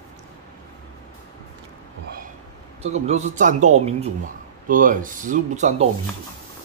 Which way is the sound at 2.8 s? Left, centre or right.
Right.